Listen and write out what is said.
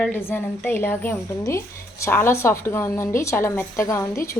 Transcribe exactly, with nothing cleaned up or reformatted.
Design అంతా ఇలాగే ఉంటుంది. చాలా సాఫ్ట్గా ఉందండి, చాలా మెత్తగా ఉంది.